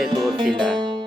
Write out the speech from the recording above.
Do, si, la.